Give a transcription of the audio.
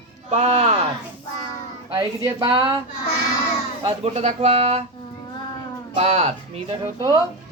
5. पाय किती आहेत? 5. बोट दाखवा. 5. मी इथं ठेवतो.